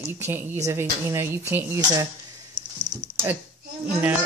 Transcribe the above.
You can't use a, you know, you can't use a you know,